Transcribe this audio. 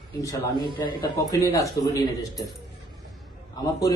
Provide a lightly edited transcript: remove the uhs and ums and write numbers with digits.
ইনশাল্লাহ আমি এটা পক্ষে নিয়ে কাজ করবো ডিএনএ টেস্টের। আমার।